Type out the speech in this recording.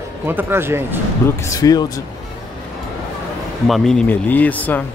Conta pra gente. Brooksfield, uma mini Melissa.